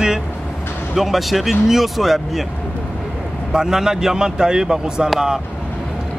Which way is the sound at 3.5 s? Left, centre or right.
Centre.